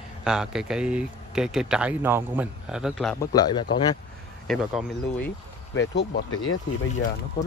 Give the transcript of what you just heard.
cái trái non của mình, rất là bất lợi bà con ha. Thì bà con mình lưu ý về thuốc bọ trĩ thì bây giờ nó có.